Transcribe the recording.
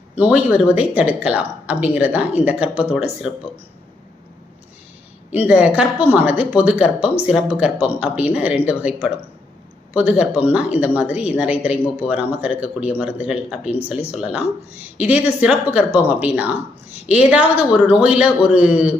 நோய் வருவதை தடுக்கலாம் அப்படிங்கிறது தான் இந்த கற்பத்தோட சிறப்பு. இந்த கற்பமானது பொது கற்பம், சிறப்பு கற்பம் அப்படின்னு ரெண்டு வகைப்படும். பொது கற்பம்னா இந்த மாதிரி நரை திரை மூப்பு வராமல் தடுக்கக்கூடிய மருந்துகள் அப்படின்னு சொல்லலாம். இதே இது சிறப்பு கற்பம் அப்படின்னா ஏதாவது ஒரு நோயில் ஒரு